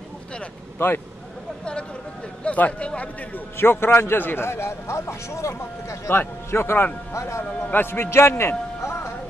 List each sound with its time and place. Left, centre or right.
0.7 s speech: left
1.6 s speech: centre
3.5 s a man's voice: left
7.2 s a man's voice: left
7.4 s a man's voice: left